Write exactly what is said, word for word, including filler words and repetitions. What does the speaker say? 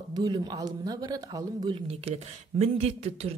Бөлім алымына барады, алым бөліміне келеді. Міндетті түрде.